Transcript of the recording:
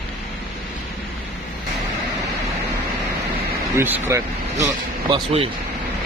Wis keren. Busway.